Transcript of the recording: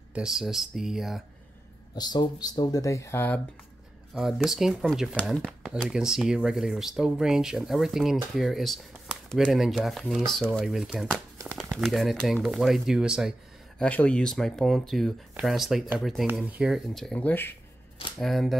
This is the stove that I have. This came from Japan. As you can see, regulator stove range, and everything in here is written in Japanese, so I really can't read anything. But what I do is I actually use my phone to translate everything in here into English. And